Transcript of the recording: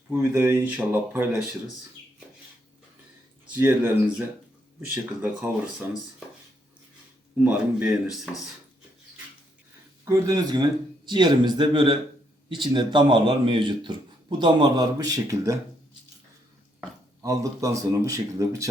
Bu videoyu inşallah paylaşırız. Ciğerlerinizi bu şekilde kavurursanız umarım beğenirsiniz. Gördüğünüz gibi ciğerimizde böyle içinde damarlar mevcuttur. Bu damarlar bu şekilde aldıktan sonra bu şekilde bıçak